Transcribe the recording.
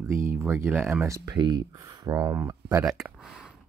The regular MSP from Bedec.